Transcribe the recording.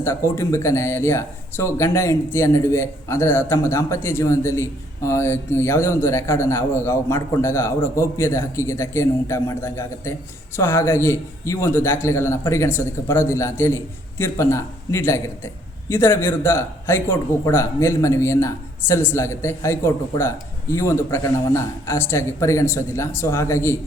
ಕೌಟುಂಬಿಕ ನ್ಯಾಯಾಲಯ, ಸೊ ಗಂಡ ಹೆಂಡತಿಯ ನಡುವೆ, ಅಂದರೆ ತಮ್ಮ ದಾಂಪತ್ಯ ಜೀವನದಲ್ಲಿ ಯಾವುದೇ ಒಂದು ರೆಕಾರ್ಡನ್ನು ಅವರು ಮಾಡಿಕೊಂಡಾಗ ಅವರ ಗೌಪ್ಯದ ಹಕ್ಕಿಗೆ ಧಕ್ಕೆಯನ್ನು ಉಂಟು ಮಾಡ್ದಂಗೆ ಆಗುತ್ತೆ. ಸೊ ಹಾಗಾಗಿ ಈ ಒಂದು ದಾಖಲೆಗಳನ್ನು ಪರಿಗಣಿಸೋದಕ್ಕೆ ಬರೋದಿಲ್ಲ ಅಂತೇಳಿ ತೀರ್ಪನ್ನು ನೀಡಲಾಗಿರುತ್ತೆ. ಇದರ ವಿರುದ್ಧ ಹೈಕೋರ್ಟ್ಗೂ ಕೂಡ ಮೇಲ್ಮನವಿಯನ್ನು ಸಲ್ಲಿಸಲಾಗುತ್ತೆ. ಹೈಕೋರ್ಟು ಕೂಡ ಈ ಒಂದು ಪ್ರಕರಣವನ್ನು ಅಷ್ಟಾಗಿ ಪರಿಗಣಿಸೋದಿಲ್ಲ. ಸೊ ಹಾಗಾಗಿ.